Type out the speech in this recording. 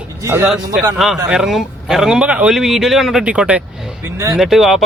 ഇറങ്ങുമ്പോ ഒരു വീഡിയോയിൽ കണ്ടിട്ടിക്കോട്ടെ. എന്നിട്ട് വാപ്പ.